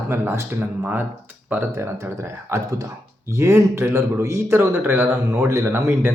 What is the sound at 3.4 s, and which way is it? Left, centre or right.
A man's voice, right.